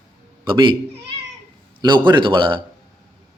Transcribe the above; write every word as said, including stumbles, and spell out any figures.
बबी, लवकर येतो बाळा.